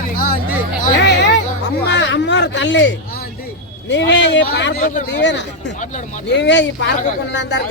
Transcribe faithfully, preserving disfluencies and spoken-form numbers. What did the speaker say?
అమ్మ అమ్మవారు తల్లి, నీవే ఈ పార్కుకు దీవెన, నీవే ఈ పార్కుకున్నందరికి.